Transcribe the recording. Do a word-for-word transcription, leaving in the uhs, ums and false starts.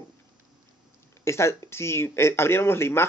Esta, si eh, abriéramos la imagen,